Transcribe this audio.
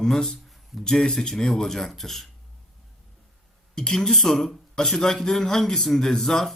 C seçeneği olacaktır. İkinci soru, aşağıdakilerin hangisinde zarf